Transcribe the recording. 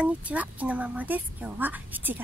こんにちは、きのままです。今日は7月